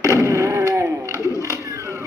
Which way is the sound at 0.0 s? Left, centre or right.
Right.